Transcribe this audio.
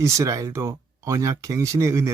이스라엘도 언약 갱신의 은혜를